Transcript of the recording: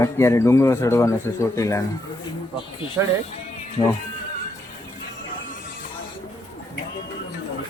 અત્યારે ડુંગરો ચડવાનો છે ચોટીલાનો. ચડે. જો.